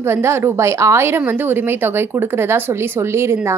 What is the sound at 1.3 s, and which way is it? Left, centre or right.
A woman's voice, right.